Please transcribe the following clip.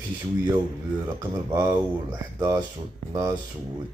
شي شوية، رقم 4 و 11 و 12.